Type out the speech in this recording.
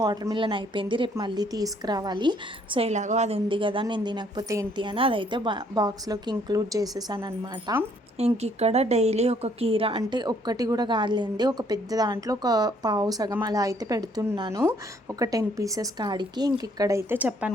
Water melon అయిపోయింది, రేపు మళ్ళీ తీసుకురావాలి. సో ఎలాగో అది ఉంది కదా, నేను తినకపోతే ఏంటి అని అదైతే బాక్స్లోకి ఇంక్లూడ్ చేసేసాను అనమాట. ఇంక ఇక్కడ డైలీ ఒక కీర, అంటే ఒక్కటి కూడా కాదులేండి, ఒక పెద్ద దాంట్లో ఒక పావు సగం అలా అయితే పెడుతున్నాను, ఒక 10 పీసెస్ కాడికి. ఇంక ఇక్కడైతే చెప్పాను.